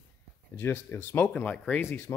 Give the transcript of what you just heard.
It was smoking like crazy.